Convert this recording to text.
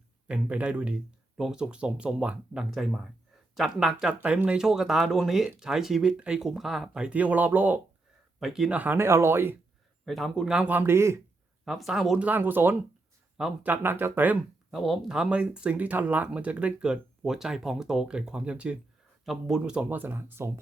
เป็นไปได้ด้วยดีดวงสุขสมสมหวังดังใจหมาย จัดหนักจัดเต็มในโชคชะตาดวงนี้ ใช้ชีวิตให้คุ้มค่าไปเที่ยวรอบโลก ไปกินอาหารให้อร่อย ไปทำคุณงามความดีครับสร้างบุญสร้างกุศลครับจัดหนักจัดเต็มครับผมทำให้สิ่งที่ท่านรักมันจะได้เกิดหัวใจพองโตเกิดความแช่มชื่นแล้วบุญกุศลวาสนาส่ง